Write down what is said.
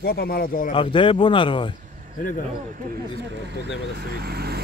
Kopa malo dole. A gde je bunar ovaj? Eno ga. Tu ispod, to nema da se vidi.